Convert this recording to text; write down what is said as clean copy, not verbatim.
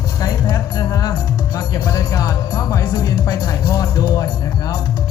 ไกด์แพทนะฮะมาเก็บบรรยากาศผ้าไหมสุรินทร์ไปถ่ายทอดด้วยนะครับ